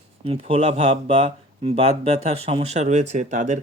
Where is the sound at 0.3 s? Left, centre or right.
Right.